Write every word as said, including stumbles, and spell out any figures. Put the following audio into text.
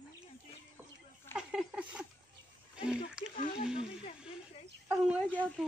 Angwa ja.